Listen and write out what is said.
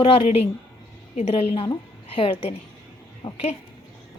Reading ಇದರಲ್ಲಿ ನಾನು ಹೇಳ್ತೇನೆ. ಓಕೆ.